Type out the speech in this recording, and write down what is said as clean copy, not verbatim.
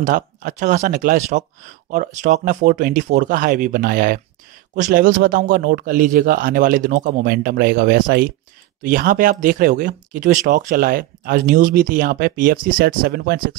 था, अच्छा खासा निकला स्टॉक और स्टॉक ने 424 का हाई भी बनाया है। कुछ लेवल्स बताऊंगा, नोट कर लीजिएगा, आने वाले दिनों का मोमेंटम रहेगा वैसा ही। तो यहाँ पे आप देख रहे होगे कि जो स्टॉक चला है, आज न्यूज़ भी थी यहाँ पे, PFC set 7.6।